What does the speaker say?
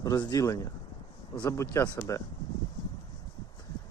Розділення, забуття себе.